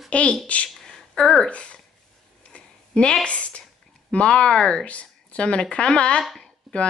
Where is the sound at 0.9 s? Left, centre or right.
Centre.